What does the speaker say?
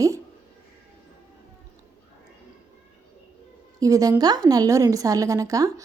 ఈ విధంగా నెలలో 2 సార్లు కనుక